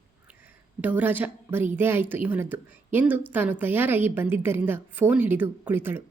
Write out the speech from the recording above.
ಡೌರಾಜ, ಬರೀ ಇದೇ ಆಯಿತು ಇವನದ್ದು ಎಂದು ತಾನು ತಯಾರಾಗಿ ಬಂದಿದ್ದರಿಂದ ಫೋನ್ ಹಿಡಿದು ಕುಳಿತಳು.